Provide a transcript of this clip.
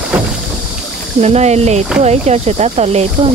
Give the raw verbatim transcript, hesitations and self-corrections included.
Nó nói lệ tôi cho chúng ta tỏ lệ tôi.